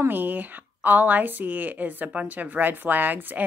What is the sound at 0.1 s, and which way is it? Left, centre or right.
Speech, right.